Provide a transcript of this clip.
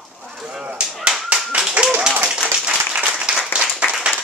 Wow.